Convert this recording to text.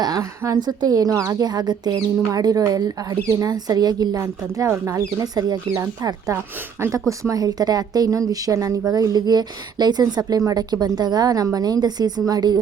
ಅನಿಸುತ್ತೆ ಏನೋ, ಹಾಗೆ ಆಗುತ್ತೆ. ನೀನು ಮಾಡಿರೋ ಎಲ್ಲ ಅಡುಗೆನ ಸರಿಯಾಗಿಲ್ಲ ಅಂತಂದರೆ ಅವ್ರ ನಾಲ್ಗೆನೇ ಸರಿಯಾಗಿಲ್ಲ ಅಂತ ಅರ್ಥ ಅಂತ ಕುಸುಮ ಹೇಳ್ತಾರೆ. ಅತ್ತೆ, ಇನ್ನೊಂದು ವಿಷಯ, ನಾನು ಇವಾಗ ಇಲ್ಲಿಗೆ ಲೈಸೆನ್ಸ್ ಅಪ್ಲೈ ಮಾಡೋಕ್ಕೆ ಬಂದಾಗ ನಮ್ಮ ಮನೆಯಿಂದ ಸೀಸ್ ಮಾಡಿ.